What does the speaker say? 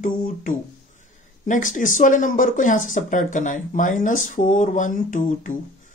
2 2। Next इस वाले number को यहाँ से सब्ट्रैक्ट करना है, -4122।